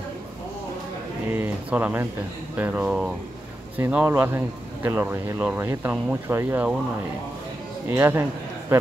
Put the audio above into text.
Y solamente, pero si no lo hacen que lo registran mucho ahí a uno y hacen.